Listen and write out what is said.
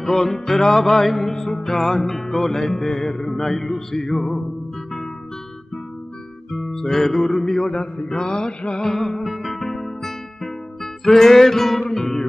Encontraba en su canto la eterna ilusión. Se durmió la cigarra, se durmió.